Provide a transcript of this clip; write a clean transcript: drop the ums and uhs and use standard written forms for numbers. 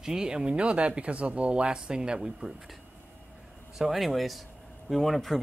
G, and we know that because of the last thing that we proved. So anyways, we want to prove